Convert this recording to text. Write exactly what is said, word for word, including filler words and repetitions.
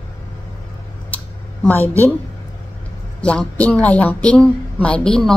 Maybelline yang pink lah, yang pink Maybelline.